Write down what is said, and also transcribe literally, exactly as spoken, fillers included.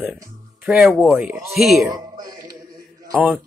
Prayer warriors here on.